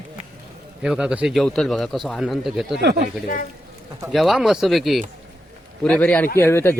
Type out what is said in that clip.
हे बघा कसे जेवतात बघा, कसं आनंद घेतात बघा इकडे. जेव्हा मस्तपैकी पुरे बरे आणखी हवे तर.